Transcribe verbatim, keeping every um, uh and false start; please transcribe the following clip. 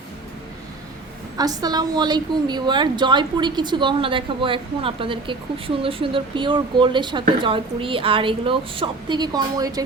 আসসালামু আলাইকুম ভিউয়ার, জয়পুরি কিছু গহনা দেখাবো এখন আপনাদেরকে। খুব সুন্দর সুন্দর পিওর গোল্ডের সাথে জয়পুরি, আর এগুলো সব থেকে কম ওয়েটের।